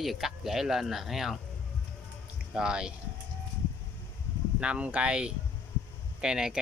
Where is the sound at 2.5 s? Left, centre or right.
Centre.